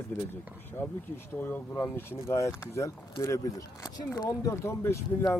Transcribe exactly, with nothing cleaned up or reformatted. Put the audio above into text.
Edilecekmiş. Halbuki işte o yol buranın işini gayet güzel görebilir. Şimdi on dört on beş milyar.